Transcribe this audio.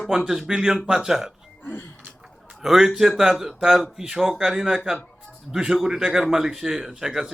50 billion পাচার হয়েছে, তার কি সহকারী না কার 200 কোটি টাকার মালিক সে শেখ হাসিনা।